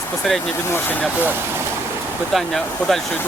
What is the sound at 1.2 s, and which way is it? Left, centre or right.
Speech, right.